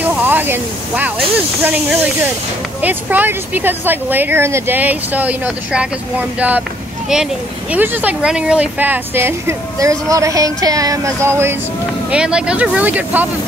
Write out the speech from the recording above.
Hog, and wow, it was running really good. It's probably just because it's like later in the day, so you know the track is warmed up, and it was just like running really fast, and there was a lot of hang time as always, and like those are really good pop of